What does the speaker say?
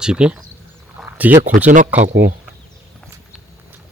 집이 되게 고즈넉하고.